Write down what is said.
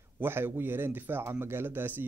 Waxay ugu yeereen difaaca magaaladaasi.